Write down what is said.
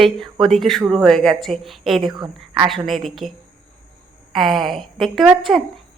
এই ওদিকে শুরু হয়ে গেছে। এই দেখুন, আসুন এইদিকে। হ্যাঁ, দেখতে পাচ্ছেন?